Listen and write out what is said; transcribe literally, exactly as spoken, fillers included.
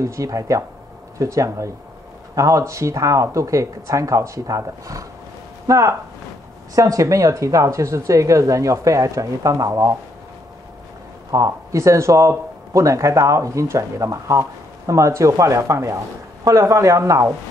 由基排掉，就这样而已。然后其他哦都可以参考其他的。那像前面有提到，就是这个人有肺癌转移到脑咯，好，医生说不能开刀，已经转移了嘛，好，那么就化疗放疗，化疗放疗脑。